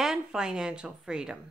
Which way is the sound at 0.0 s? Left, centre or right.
Centre.